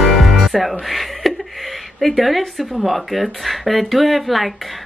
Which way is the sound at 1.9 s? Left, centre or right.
Centre.